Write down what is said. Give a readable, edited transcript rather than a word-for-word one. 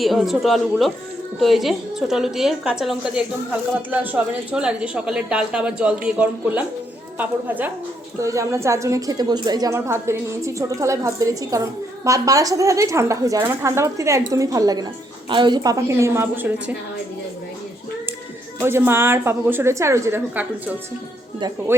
ছোটো আলুগুলো। তো এই যে ছোটো আলু দিয়ে কাঁচা লঙ্কা দিয়ে একদম হালকা পাতলা সয়াবিনের ঝোল, আর এই যে সকালের ডালটা আবার জল দিয়ে গরম করলাম, পাঁপড় ভাজা। তো এই যে আমরা চারজনে খেতে বসবো। এই যে আমার ভাত বেড়ে নিয়েছি, ছোটো থালায় ভাত বেড়েছি, কারণ ভাত বাড়ার সাথে সাথেই ঠান্ডা হয়ে যায়, আর আমার ঠান্ডা ভাত খেতে একদমই ভালো লাগে না। আর ওই যে পাপাকে নিয়ে মা বসে রয়েছে, ওই যে মা আর পাপা বসে রয়েছে, আর ওই যে দেখো কার্টুন চলছে, দেখো ওই।